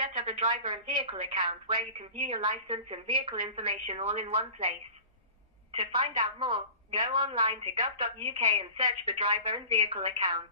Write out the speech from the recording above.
Set up a driver and vehicle account where you can view your license and vehicle information all in one place. To find out more, go online to gov.uk and search for driver and vehicle account.